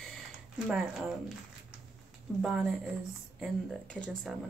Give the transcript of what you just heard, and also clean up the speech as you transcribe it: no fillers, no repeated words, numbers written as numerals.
My bonnet is in the kitchen, so I'm gonna